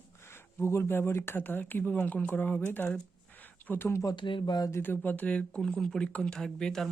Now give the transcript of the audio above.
ভূগোল ব্যবহারিক খাতা কীভাবে অঙ্কন করা হবে, তার প্রথম পত্রের বা দ্বিতীয় পত্রের কোন কোন পরীক্ষণ থাকবে, তার।